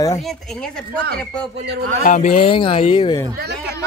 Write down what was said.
En ese pote le puedo poner una. También ahí, ve.